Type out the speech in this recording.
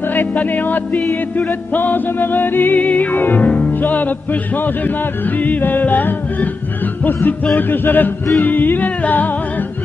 Est anéanti et tout le temps je me redis, je ne peux changer ma vie, il est là. Aussitôt que je le fuis, il est là.